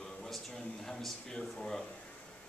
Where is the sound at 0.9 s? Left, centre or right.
Centre.